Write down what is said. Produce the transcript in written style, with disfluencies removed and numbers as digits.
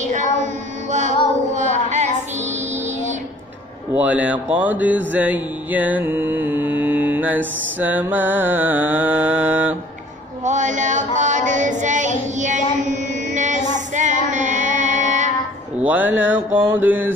وهو حسير. ولقد زينا السماء. ولقد زينا السماء. ولقد.